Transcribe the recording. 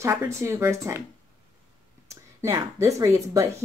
Chapter 2, verse 10. Now, this reads, "But